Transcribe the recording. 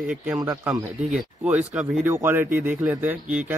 एक कैमरा कम है, ठीक है। वो इसका वीडियो क्वालिटी देख लेते हैं कि।